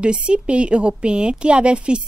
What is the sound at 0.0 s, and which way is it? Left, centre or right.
A woman's voice, right.